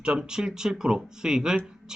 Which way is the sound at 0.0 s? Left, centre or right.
Centre.